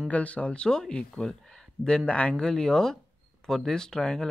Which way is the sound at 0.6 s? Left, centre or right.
Centre.